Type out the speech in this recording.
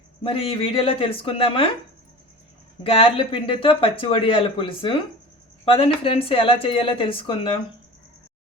మరి ఈ వీడియోలో తెలుసుకుందామా? గారెల పిండితో పచ్చి వడియాల పులుసు. పదండి ఫ్రెండ్స్, ఎలా చేయాలో తెలుసుకుందాం.